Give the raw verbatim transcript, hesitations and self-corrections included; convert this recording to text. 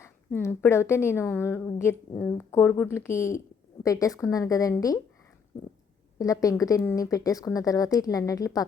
ఇప్పుడైతే నేను గి కోడిగుడ్లకి పెట్టేసుకున్నాను కదండి. ఇలా పెంకుటిన్ని పెట్టేసుకున్న తర్వాత ఇట్లన్నిటి పక్క.